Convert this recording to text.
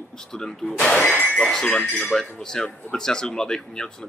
U studentů a u absolventů, nebo jako vlastně obecně asi u mladých umělců.